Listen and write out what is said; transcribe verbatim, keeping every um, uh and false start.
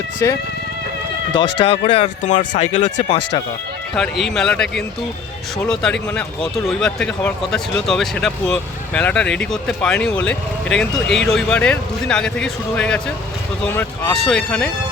হচ্ছে দশ টাকা করে, আর তোমার সাইকেল হচ্ছে পাঁচ টাকা। আর এই মেলাটা কিন্তু ষোলো তারিখ মানে গত রবিবার থেকে হওয়ার কথা ছিল, তবে সেটা মেলাটা রেডি করতে পারেনি বলে এটা কিন্তু এই রবিবারের দুদিন আগে থেকে শুরু হয়ে গেছে। তো তোমরা আসো এখানে।